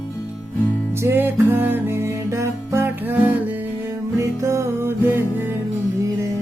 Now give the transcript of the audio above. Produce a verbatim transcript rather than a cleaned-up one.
যেখানে ডাক পাঠালে মৃতদেহের ভিড়ে।